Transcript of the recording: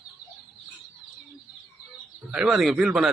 அழுவாதீங்க, feel பண்ணாதீங்க.